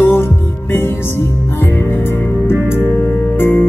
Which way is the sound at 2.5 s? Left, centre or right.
Left.